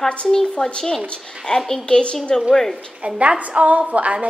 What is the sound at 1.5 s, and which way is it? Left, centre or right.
Speech, left.